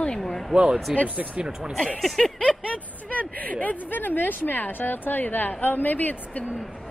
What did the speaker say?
Anymore. Well, it's either 16 or 26. It's been a mishmash, I'll tell you that. Oh, maybe it's been.